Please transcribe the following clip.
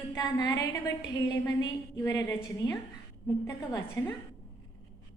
ನಾರಾಯಣ ಭಟ್ ಹೆಳ್ಳೆಮನೆ ಇವರ ರಚನೆಯ ಮುಕ್ತಕ ವಾಚನ.